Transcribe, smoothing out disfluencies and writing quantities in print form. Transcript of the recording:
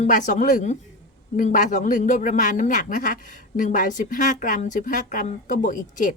บาท2หลึง1บาท2หลึงโดยประมาณน้ำหนักนะคะ1บาท15กรัม15กรัมก็บวกอีก7